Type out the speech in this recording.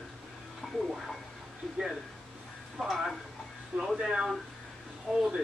4, together. 5, slow down, hold it.